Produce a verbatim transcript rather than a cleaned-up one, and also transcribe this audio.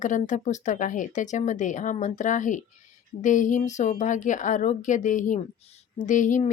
ग्रंथ पुस्तक आहे, त्याच्यामध्ये हा मंत्र आहे. देहिम सौभाग्य आरोग्य देहिम देहिम.